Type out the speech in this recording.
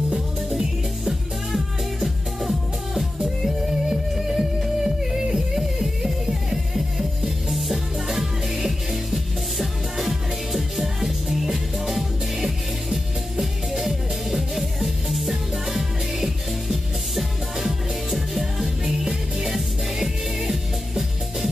All I need is somebody to hold me. Yeah. Somebody, somebody to touch me and hold me. Yeah. Somebody, somebody to love me and kiss me.